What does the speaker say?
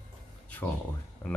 Trời ơi.